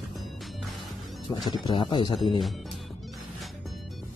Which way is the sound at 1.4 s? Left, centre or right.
Centre.